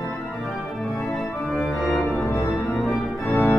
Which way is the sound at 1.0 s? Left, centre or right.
Centre.